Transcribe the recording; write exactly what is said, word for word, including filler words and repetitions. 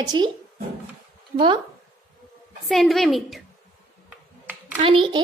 व सेंधवे मीठ आणि.